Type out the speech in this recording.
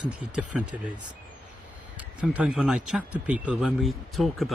Different it is. Sometimes when I chat to people, when we talk about